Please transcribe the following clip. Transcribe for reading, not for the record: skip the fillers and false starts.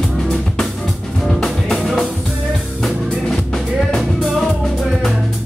Ain't no sense in getting nowhere.